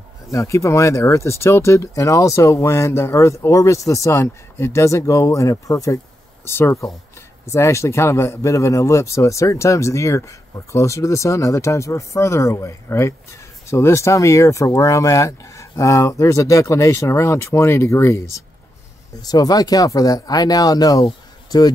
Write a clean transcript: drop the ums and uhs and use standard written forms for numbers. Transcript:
Now keep in mind the Earth is tilted, and also when the Earth orbits the sun, it doesn't go in a perfect circle. It's actually kind of a bit of an ellipse. So at certain times of the year, we're closer to the sun. Other times we're further away, right? So this time of year, for where I'm at, there's a declination around 20 degrees. So if I count for that, I now know to